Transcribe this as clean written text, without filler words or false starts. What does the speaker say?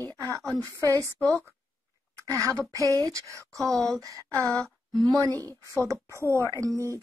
On Facebook, I have a page called Money for the Poor and Needy.